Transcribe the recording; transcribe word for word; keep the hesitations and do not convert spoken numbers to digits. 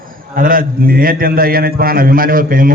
ಅದ್ರ ನಿಯತ್ತಿಂದ ಏನೈತಪ್ಪ, ನಾನು ಅಭಿಮಾನಿಗಳು ಕೈ.